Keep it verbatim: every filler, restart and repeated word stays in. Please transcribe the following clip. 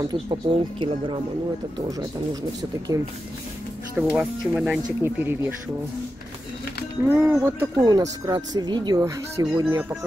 Тут по пол килограмма. Но это тоже, это нужно все-таки, чтобы у вас чемоданчик не перевешивал. Ну, вот такое у нас вкратце видео сегодня я покажу.